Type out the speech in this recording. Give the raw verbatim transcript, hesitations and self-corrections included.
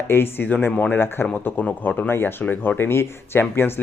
এই সিজনে মনে রাখার মতো কোনো ঘটনাই আসলে ঘটেনি। চ্যাম্পিয়ন্স।